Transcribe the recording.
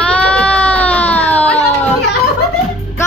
Wow!